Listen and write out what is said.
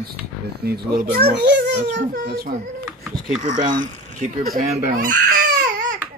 It needs a little bit more. That's fine. That's fine. Just keep your balance. Keep your pan balanced.